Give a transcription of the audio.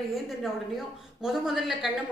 ஏந்தின உடனேயும் முதல்ல கண்ணை.